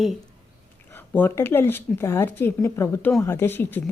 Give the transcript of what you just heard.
ఓటర్ల లిస్టును తయారు చేయమని ప్రభుత్వం ఆదేశించింది.